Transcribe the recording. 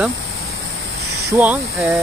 Şu an.